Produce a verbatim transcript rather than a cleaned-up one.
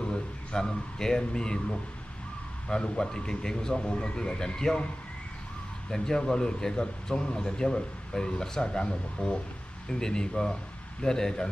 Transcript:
ท่านแกมีลูก พระลูกวัดที่เก่งๆอยู่สององค์ก็คืออาจารย์เกี้ยว อาจารย์เกี้ยวก็เลยแกก็ส่งอาจารย์เกี้ยวไปไปรักษาการวัดพระโพซึ่งเดี๋ยวนี้ก็เหลือแต่อาจารย์